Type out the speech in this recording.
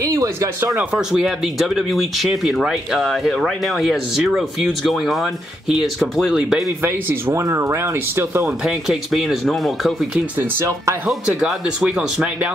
Anyways, guys, starting out first, we have the WWE Champion, right? Right now, he has zero feuds going on. He is completely babyface. He's running around. He's still throwing pancakes, being his normal Kofi Kingston self. I hope to God this week on SmackDown